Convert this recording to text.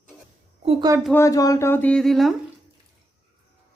Cooker ধোয়া জলটাও দিয়ে দিলাম।